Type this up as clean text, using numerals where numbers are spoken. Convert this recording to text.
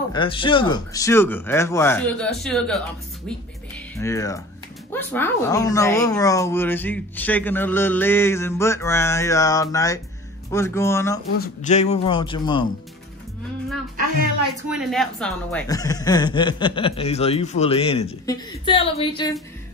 That's sugar. Sugar. That's why. Sugar, sugar. I'm a sweet baby. Yeah. What's wrong with me I don't know what's wrong with her. She shaking her little legs and butt around here all night. What's going on? What's Jay? What's wrong with your mom? No. I had like 20 naps on the way. So you full of energy. Tell her, Beatrice.